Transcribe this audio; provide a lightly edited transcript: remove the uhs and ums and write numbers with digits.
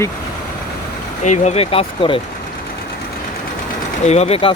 ঠিক এইভাবে কাজ করে, এইভাবে কাজ।